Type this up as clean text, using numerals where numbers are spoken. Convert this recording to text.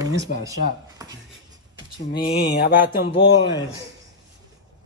This by the shop. What you mean? How about them boys?